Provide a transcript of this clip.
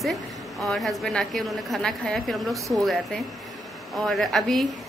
से, और हस्बैंड आके उन्होंने खाना खाया, फिर हम लोग सो गए थे। और अभी।